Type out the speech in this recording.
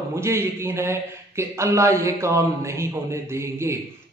मुझे यकीन है कि अल्लाह ये काम नहीं होने देंगे।